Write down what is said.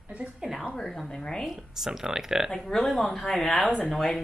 It took like an hour or something, right? Something like that. Like really long time, and I was annoyed.